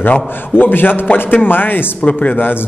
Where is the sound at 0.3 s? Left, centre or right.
Left.